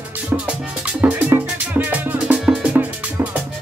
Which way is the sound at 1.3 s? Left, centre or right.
Right.